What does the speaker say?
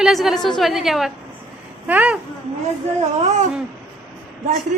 চলে আসছে তাহলে শ্বশুর বাড়ি থেকে আবার। হ্যাঁ। হুম।